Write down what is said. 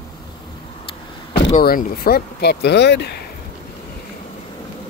Go around to the front, pop the hood.